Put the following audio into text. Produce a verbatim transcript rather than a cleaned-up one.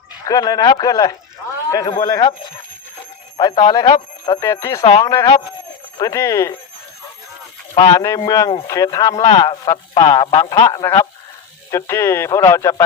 เคลื่อนเลยนะครับเคลื่อนเลยเคลื่อนขบวนเลยครับ ไปต่อเลยครับ stage ที่สองนะครับ พื้นที่ ป่าในเมืองเขตห้ามล่าสัตว์ป่าบางพระนะครับ จุดที่พวกเราจะไป